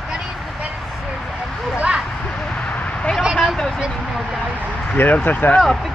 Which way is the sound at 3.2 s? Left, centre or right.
Centre.